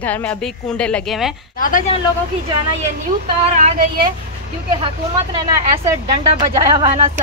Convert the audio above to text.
घर में अभी कुंडे लगे हुए हैं। दादा जान लोगों की जो है ना ये न्यू तार आ गई है, क्योंकि हुकूमत ने ना ऐसे डंडा बजाया हुआ है ना।